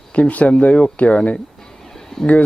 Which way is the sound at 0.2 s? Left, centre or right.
Left.